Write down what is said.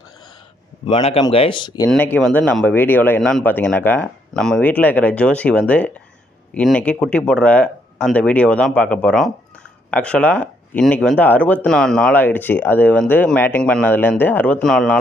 வணக்கம் கைஸ். இன்றைக்கி வந்து நம்ம வீடியோவில் என்னன்னு பார்த்தீங்கன்னாக்கா, நம்ம வீட்டில் இருக்கிற ஜோசி வந்து இன்றைக்கி குட்டி போடுற அந்த வீடியோவை தான் பார்க்க போகிறோம். ஆக்சுவலாக இன்றைக்கி வந்து 64 நாள் ஆகிடுச்சு. அது வந்து மேட்டிங் பண்ணதுலேருந்து 64 நாள்.